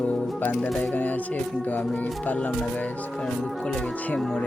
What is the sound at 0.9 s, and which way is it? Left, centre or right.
Music, left.